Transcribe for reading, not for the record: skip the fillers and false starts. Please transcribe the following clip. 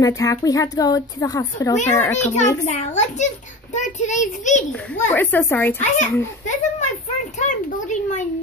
Attack. We had to go to the hospital for a couple weeks. About. Let's just start today's video. What? We're so sorry, Tyson. This is my first time building my